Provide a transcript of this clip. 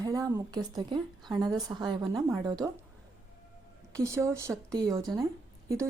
ಮಹಿಳಾ ಮುಖ್ಯಸ್ಥಗೆ ಹಣದ ಸಹಾಯವನ್ನು ಮಾಡೋದು. ಕಿಶೋರ್ ಶಕ್ತಿ ಯೋಜನೆ ಇದು.